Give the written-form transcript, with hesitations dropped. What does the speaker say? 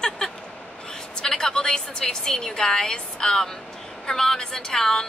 It's been a couple days since we've seen you guys. Her mom is in town.